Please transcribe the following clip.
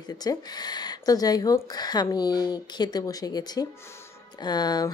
এসেছে। তো যাই হোক, আমি খেতে বসে গেছি।